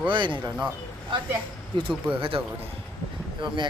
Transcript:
อ้ยนี่แหละเนาะ เอาแต่ ยูทูบเบอร์เขาเจ้านี่แต่ว่าแม่